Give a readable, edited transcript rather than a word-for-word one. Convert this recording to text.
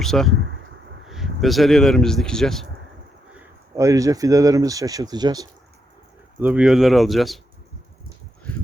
Olursa bezelyelerimizi dikeceğiz. Ayrıca fidelerimizi şaşırtacağız. Bu da viyolleri alacağız.